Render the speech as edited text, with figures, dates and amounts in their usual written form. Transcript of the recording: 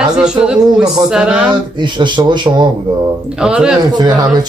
البته اون به خاطر اشتباه شما بود. آره، خب همه.